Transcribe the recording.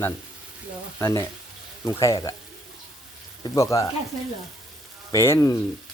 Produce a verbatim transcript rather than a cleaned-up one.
นั่น เหรอ นั่นเนี่ยลุงแขกอ่ะ ที่บอกว่า แค่เส้นเหรอ เป็น